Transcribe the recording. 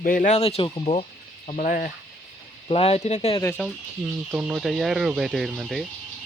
വില എന്ന് വെച്ച് നോക്കുമ്പോൾ നമ്മളെ പ്ലാറ്റിനൊക്കെ ഏകദേശം 95,000 രൂപയായിട്ട് വരുന്നുണ്ട്.